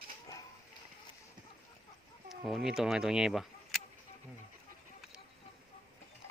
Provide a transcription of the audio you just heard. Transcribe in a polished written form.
โหมีตัวน้อยตัวใหญ่บ่